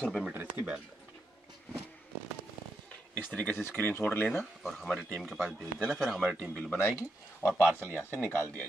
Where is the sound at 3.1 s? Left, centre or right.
Left.